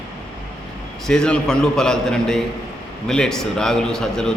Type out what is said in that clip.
Seasonal పండ్లు ఫలాలు తినండి. మిల్లెట్స్, రాగులు, సజ్జలు,